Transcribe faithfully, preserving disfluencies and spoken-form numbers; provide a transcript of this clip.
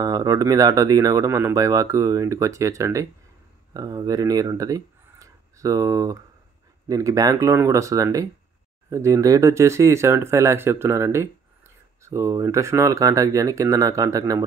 Road మీద auto దిగినా కూడా మనం బై వాక్ ఇంటికి వచ్చేయచ్చండి. వెరీ నియర్ ఉంటుంది. సో దీనికి బ్యాంక్ లోన్ కూడా వస్తుందండి. దీని రేట్ వచ్చేసి సెవెంటీ ఫైవ్ ల్యాక్స్ చెప్తున్నారండి. సో ఇంట్రెస్ట్ ఉన్న వాళ్ళు కాంటాక్ట్ చేయండి. కింద నా కాంటాక్ట్ నెంబర్.